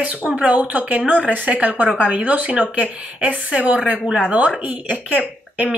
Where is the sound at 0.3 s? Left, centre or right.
Right.